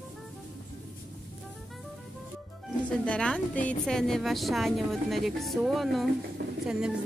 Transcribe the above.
Дезодоранты и цены в Ашане, вот на Рексону, цены в